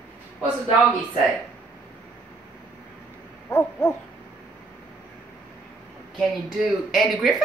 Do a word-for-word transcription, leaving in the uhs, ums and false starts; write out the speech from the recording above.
What's a doggy say? Can you do Andy Griffith?